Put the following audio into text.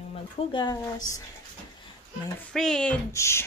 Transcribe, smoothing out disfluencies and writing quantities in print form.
Maghugas. May fridge.